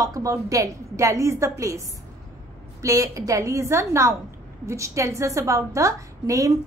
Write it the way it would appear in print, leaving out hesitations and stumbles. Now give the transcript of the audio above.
Talk about Delhi. Delhi is the place. Delhi is a noun which tells us about the name.